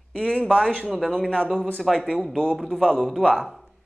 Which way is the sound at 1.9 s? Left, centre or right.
Centre.